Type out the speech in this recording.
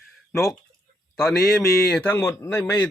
นก ตอนนี้มีทั้งหมดไม่